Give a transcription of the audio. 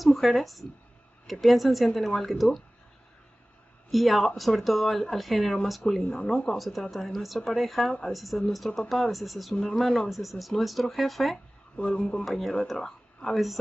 Mujeres que piensan, sienten igual que tú, y sobre todo al género masculino, ¿no? Cuando se trata de nuestra pareja, a veces es nuestro papá, a veces es un hermano, a veces es nuestro jefe o algún compañero de trabajo. A veces